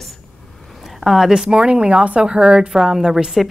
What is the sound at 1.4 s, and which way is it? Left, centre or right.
Speech, right.